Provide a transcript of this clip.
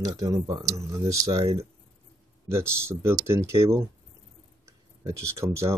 Nothing on the bottom. On this side, that's the built-in cable that just comes out.